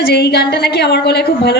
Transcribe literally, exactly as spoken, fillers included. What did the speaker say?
যে এই গানটা নাকি আমার গলায় খুব ভালো।